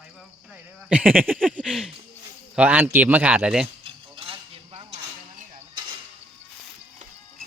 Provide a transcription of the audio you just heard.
เขาอ่านเก็บมาขาดเลยเด้